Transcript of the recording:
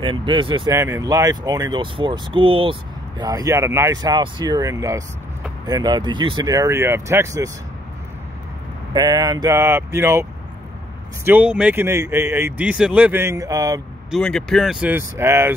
In business and in life, owning those four schools. He had a nice house here in the Houston area of Texas. And, you know, still making a decent living doing appearances as